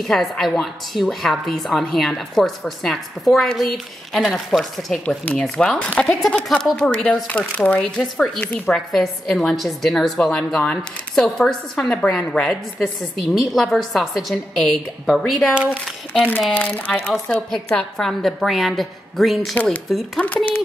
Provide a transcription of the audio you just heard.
Because I want to have these on hand, of course, for snacks before I leave, and then of course to take with me as well. I picked up a couple burritos for Troy just for easy breakfast and lunches, dinners while I'm gone. So first is from the brand Reds. This is the Meat Lover Sausage and Egg Burrito. And then I also picked up from the brand Green Chili Food Company.